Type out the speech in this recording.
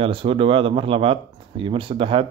Soo dhawaada mar labaad iyo mar saddexaad.